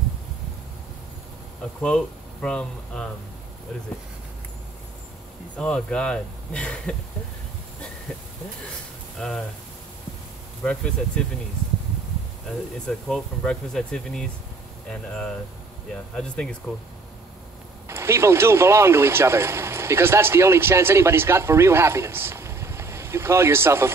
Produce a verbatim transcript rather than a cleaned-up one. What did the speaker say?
A quote from, um, what is it? Oh, God. uh, Breakfast at Tiffany's. Uh, it's a quote from Breakfast at Tiffany's, and uh, yeah, I just think it's cool. People do belong to each other, because that's the only chance anybody's got for real happiness. You call yourself a